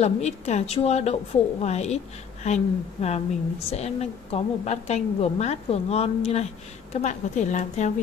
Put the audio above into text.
Lấm ít cà chua, đậu phụ và ít hành và mình sẽ có một bát canh vừa mát vừa ngon như này. Các bạn có thể làm theo.